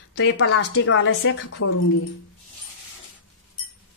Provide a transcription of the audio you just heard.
तो ये प्लास्टिक वाले से खखोरूंगी।